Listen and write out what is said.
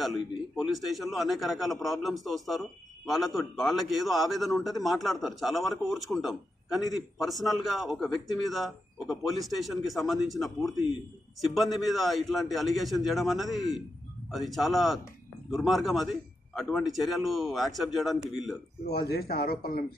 ఇవి పోలీస్ స్టేషన్లో అనేక రకాల ప్రాబ్లమ్స్తో వస్తారు. వాళ్ళకి ఏదో ఆవేదన ఉంటుంది, మాట్లాడతారు, చాలా వరకు ఓర్చుకుంటాం. కానీ ఇది పర్సనల్గా ఒక వ్యక్తి మీద, ఒక పోలీస్ స్టేషన్కి సంబంధించిన పూర్తి సిబ్బంది మీద ఇట్లాంటి అలిగేషన్ చేయడం అన్నది అది చాలా దుర్మార్గం. అది అటువంటి చర్యలు యాక్సెప్ట్ చేయడానికి వీల్లేదు. వాళ్ళు చేసిన ఆరోపణలు.